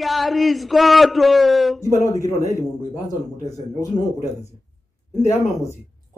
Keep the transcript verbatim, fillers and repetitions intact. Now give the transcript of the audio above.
There is God o. Ibala wavikitwa na ili mundu ibanza no mutesene usu no kutethesya indi ama musi.